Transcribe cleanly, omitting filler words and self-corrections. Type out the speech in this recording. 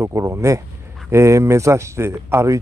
ところをね、目指して歩い